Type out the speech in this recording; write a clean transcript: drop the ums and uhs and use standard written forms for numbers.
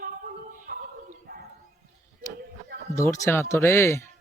ধরছে না তো রে।